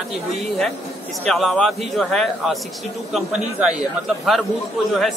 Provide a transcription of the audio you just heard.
हुई है। इसके अलावा भी जो है 62 कंपनीज आई है, मतलब हर बूथ को जो है।